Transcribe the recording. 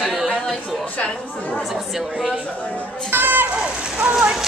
The pool. It was exhilarating.